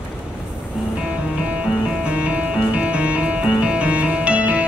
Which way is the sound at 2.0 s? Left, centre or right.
Right.